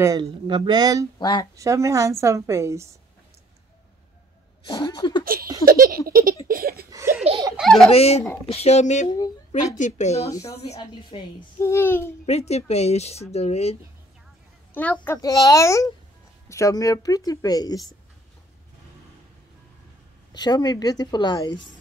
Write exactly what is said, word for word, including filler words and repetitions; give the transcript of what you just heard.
Gabriel, Gabriel, What? Show me handsome face. Doreen, show me pretty face. No, show me ugly face. Pretty face, Doreen. No, Gabriel. Show me your pretty face. Show me beautiful eyes.